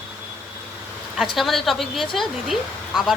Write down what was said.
আজকে আমাদের টপিক দিয়েছে দিদি আবার।